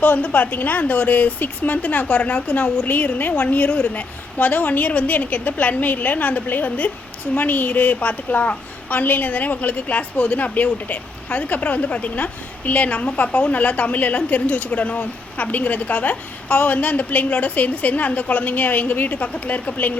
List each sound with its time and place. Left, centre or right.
0.0 s a woman's voice: left